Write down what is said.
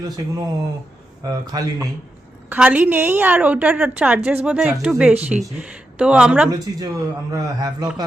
সেগুলো খালি নেই। খালি নেই, আর ওটার চার্জেস বোধহয় একটু বেশি। তো আমরা বলেছি যে আমরা হ্যাভলক।